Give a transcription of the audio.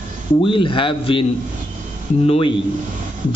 Will have been knowing.